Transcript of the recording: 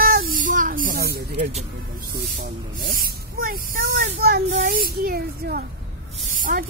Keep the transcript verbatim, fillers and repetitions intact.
Панда, глянь, какой большой панда, да? Ой, второй панда, иди сюда. А.